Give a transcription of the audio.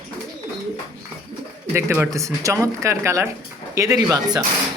দেখতে পারতেছেন চমৎকার কালার, এদেরই বাচ্চা।